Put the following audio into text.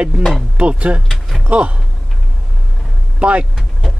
And butter. Oh, by.